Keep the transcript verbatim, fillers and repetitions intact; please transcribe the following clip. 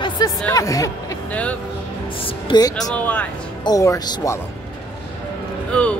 Nope. Nope. Spit I'm gonna watch. Or swallow? Ooh.